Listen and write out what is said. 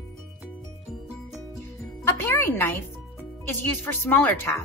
A paring knife is used for smaller tasks.